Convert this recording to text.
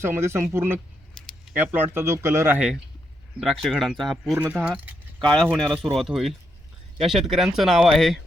दिवसामध्ये संपूर्ण या प्लॉटचा जो कलर आहे द्राक्ष घडांचा, हा पूर्णतः काळा होण्याला सुरुवात होईल. या शेतकऱ्यांचं नाव आहे.